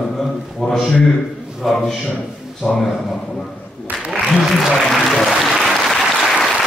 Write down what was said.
Уӕрӕсейы равдисӕн Хуыцау нӕ.